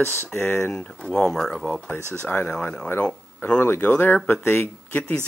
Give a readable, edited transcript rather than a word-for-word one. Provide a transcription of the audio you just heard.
This in Walmart of all places. I know. I don't really go there, but they get these